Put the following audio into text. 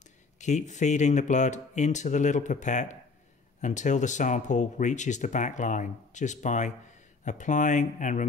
Keep feeding the blood into the little pipette until the sample reaches the back line, just by applying and